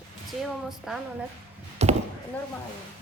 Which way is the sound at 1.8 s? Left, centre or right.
Right.